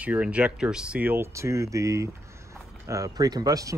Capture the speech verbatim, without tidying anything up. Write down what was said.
Your injector seal to the uh, pre-combustion.